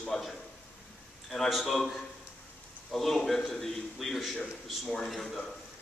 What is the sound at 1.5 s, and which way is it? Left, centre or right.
A man's voice, centre.